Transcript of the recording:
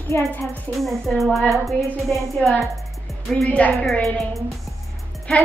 You guys have seen this in a while because we didn't do a redecorating. Kind